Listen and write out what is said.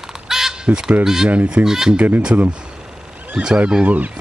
This bird is the only thing that can get into them. It's able